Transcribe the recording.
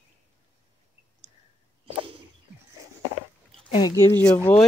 And it gives you a voice.